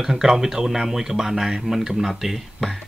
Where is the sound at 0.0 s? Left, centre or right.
Centre.